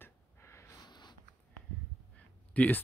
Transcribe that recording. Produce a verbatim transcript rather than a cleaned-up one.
Die ist